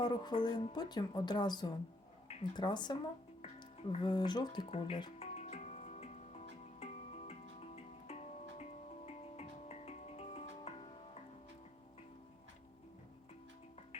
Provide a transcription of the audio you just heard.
Пару хвилин, потім одразу красимо в жовтий колір.